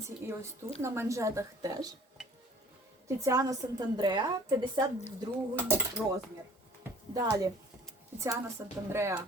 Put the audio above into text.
І ось тут на манжетах теж. Тіціано Сантандреа, 52 розмір. Далі Тіціано Сантандреа.